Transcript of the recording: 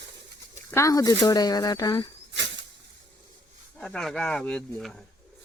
કાં સુધી દોડાવ્યા હતા અટાણે? અટાણે કાં વેદ ને.